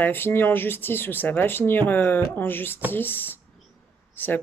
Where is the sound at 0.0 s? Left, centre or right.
Left.